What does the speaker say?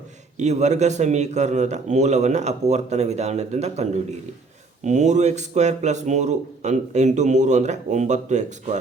ಈ ವರ್ಗ ಸಮೀಕರಣದ ಮೂಲವನ್ನು ಅಪವರ್ತನ ವಿಧಾನದಿಂದ ಕಂಡುಹಿಡಿಯಿರಿ. 3 X square plus 3 into 3 ಅಂದರೆ 9 ಎಕ್ಸ್ ಸ್ಕ್ವೇರ್.